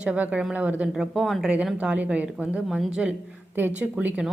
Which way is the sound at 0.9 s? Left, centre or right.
Centre.